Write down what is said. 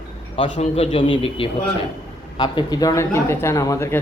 অসংখ্য জমি বিক্রি হচ্ছে। আপনি কী ধরনের কিনতে চান আমাদেরকে।